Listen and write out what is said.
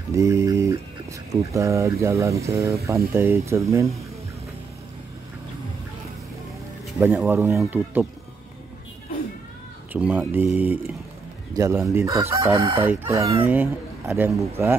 Di seputar jalan ke Pantai Cermin banyak warung yang tutup. Cuma di jalan lintas Pantai Kelang ini ada yang buka.